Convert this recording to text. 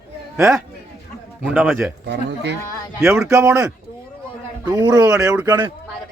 മുണ്ടാമച്ചേ, എവിടുക്കാ പോണ്? ടൂറ് പോകാണ്. എവിടുക്കാണ്?